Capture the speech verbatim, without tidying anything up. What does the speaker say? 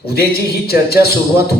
उद्याची ही चर्चा सुरुवात.